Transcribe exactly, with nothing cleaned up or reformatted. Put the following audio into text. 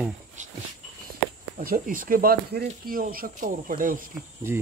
अच्छा, इसके बाद फिर एक की आवश्यकता और पड़े उसकी। जी।